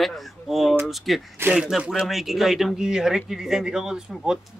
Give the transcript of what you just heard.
और उसके क्या इतना पूरा मैं एक एक आइटम की हर एक की डिजाइन दिखाऊंगा तो इसमें बहुत।